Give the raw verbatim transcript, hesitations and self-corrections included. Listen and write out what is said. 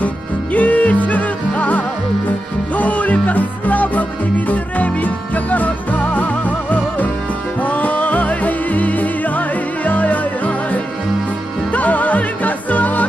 Ни черта, только слава в Дмитриевича хороша. Ай, ай, ай, ай, ай, только слава.